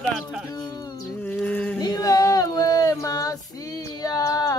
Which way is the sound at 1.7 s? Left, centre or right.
Left.